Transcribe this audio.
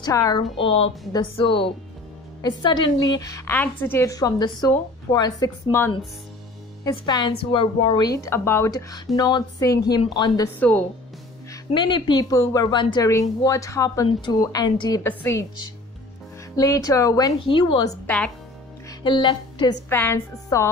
Star of the show. He suddenly exited from the show for 6 months. His fans were worried about not seeing him on the show. Many people were wondering what happened to Andy Bassich. Later, when he was back, he left his fans